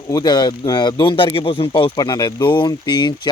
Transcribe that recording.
उद्या 2 तारखेपासून पाऊस पडणार आहे. 2, 3, 4.